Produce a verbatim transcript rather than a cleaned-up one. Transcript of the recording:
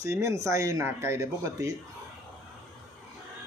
ซีเมนต์ใส่หน้าไก่ได้ปกติ